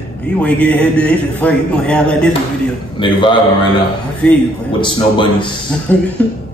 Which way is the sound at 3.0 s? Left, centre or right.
Centre.